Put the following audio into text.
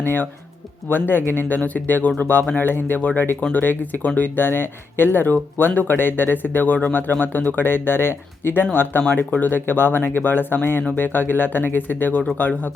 ಮನೆಯ ಒಂದಾಗಿನಿಂದನೂ ಸಿದ್ದೇಗೌಡರು ಭಾವನಾಳ ಹಿಂದೆ ಓಡಾಡಿಕೊಂಡು ರೇಗಿಸಿಕೊಂಡು ಇದ್ದಾನೆ. ಎಲ್ಲರೂ ಒಂದು ಕಡೆ ಇದ್ದರೆ ಸಿದ್ದೇಗೌಡರು ಮಾತ್ರ ಮತ್ತೊಂದು ಕಡೆ ಇದ್ದಾರೆ. ಇದನ್ನು ಅರ್ಥ ಮಾಡಿಕೊಳ್ಳುವುದಕ್ಕೆ ಭಾವನಾಗೆ ಬಹಳ ಸಮಯ ಏನೂ ಬೇಕಾಗಿಲ್ಲ. ತನಗೆ ಸಿದ್ದೇಗೌಡರು ಕಾಳು.